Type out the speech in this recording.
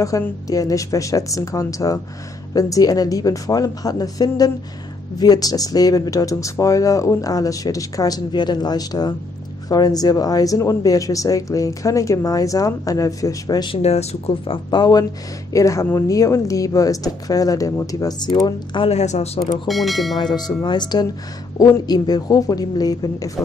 Die er nicht verschätzen konnte. Wenn Sie einen liebevollen Partner finden, wird das Leben bedeutungsvoller und alle Schwierigkeiten werden leichter. Florian Silbereisen und Beatrice Egli können gemeinsam eine vielversprechende Zukunft aufbauen. Ihre Harmonie und Liebe ist die Quelle der Motivation, alle Herausforderungen gemeinsam zu meistern und im Beruf und im Leben erfolgreich.